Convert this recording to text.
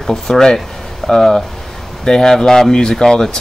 Threat. They have live music all the